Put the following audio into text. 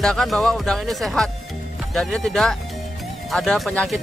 Menandakan bahwa udang ini sehat dan ini tidak ada penyakit.